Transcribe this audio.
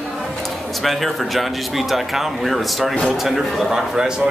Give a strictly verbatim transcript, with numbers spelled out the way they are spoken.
It's Matt here for John G's Beat dot com. We're here with starting goaltender for the Rockford IceHogs,